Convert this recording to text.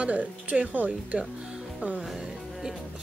的最后一个。